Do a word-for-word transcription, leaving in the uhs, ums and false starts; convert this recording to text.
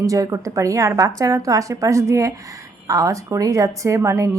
Enjoy করতে পারি। আর বাচ্চারা তো আশেপাশ দিয়ে আওয়াজ করেই যাচ্ছে, মানে।